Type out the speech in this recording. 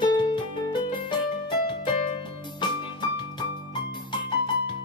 (no speech)